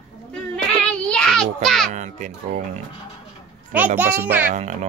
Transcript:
Subukan lang natin kung lalabas ba ang ano.